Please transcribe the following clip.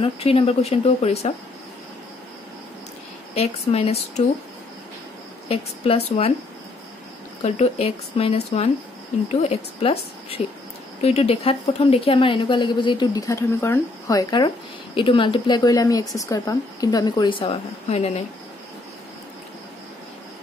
3 number কুৱেশ্যনটোও কৰি চাওঁ। X minus 2 x plus 1 equal to x minus 1 into x plus 3। তো এইটো দেখাত প্ৰথম দেখি আমাৰ এনেকুৱা লাগিব যে এইটো দ্বিঘাত সমীকৰণ হয়, কাৰণ এইটো মাল্টিপ্লাই কৰিলে আমি এক্স স্কুৱাৰ পাম, কিন্তু আমি কৰি চাওঁ আহা হয় নে নাই।